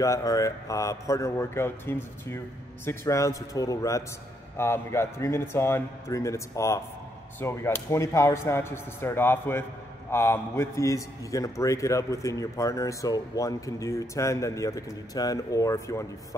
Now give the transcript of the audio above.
Got our partner workout, teams of two, 6 rounds for total reps. We got 3 minutes on, 3 minutes off. So we got 20 power snatches to start off with. With these, you're gonna break it up within your partner. So one can do 10, then the other can do 10, or if you wanna do